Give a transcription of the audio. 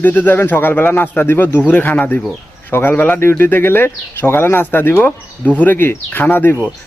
ডিউটিতে যাবেন, সকালবেলা নাস্তা দিব, দুপুরে খানা দিব। সকালবেলা ডিউটিতে গেলে সকালে নাস্তা দিব, দুপুরে কি খানা দিব।